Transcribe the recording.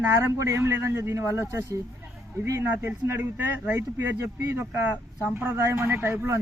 నేరం కూడా ఏం లేదని దీనివల్ల వచ్చేసి ఇది నాకు తెలిసిన అడిగితే రైతు పేరు చెప్పి ఇది ఒక సంప్రదాయం అనే టైపులో.